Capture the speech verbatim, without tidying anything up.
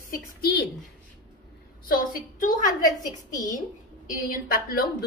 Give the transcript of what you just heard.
sixteen. So, si two hundred sixteen, yun yung tatlong